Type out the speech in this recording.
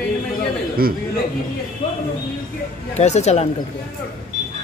कैसे चालान कट गया?